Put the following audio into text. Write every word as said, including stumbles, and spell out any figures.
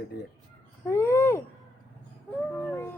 เฮ้ย